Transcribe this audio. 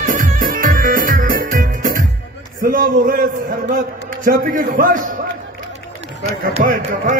Silav û rêz, hurmet, çepikek xweş. Kapay, kapay.